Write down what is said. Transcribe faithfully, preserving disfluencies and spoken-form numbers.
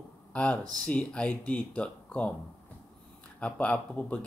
R C I D dot com. Apa-apa pun pergi.